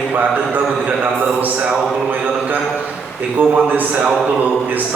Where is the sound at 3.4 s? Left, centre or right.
Right.